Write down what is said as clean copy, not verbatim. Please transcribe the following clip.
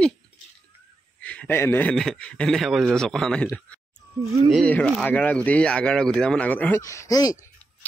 এনে এনে এনে কৈছো, চকা নাই। এই আগাৰা গুটি, এই আগাৰা গুটি তাৰমানে আগত এই।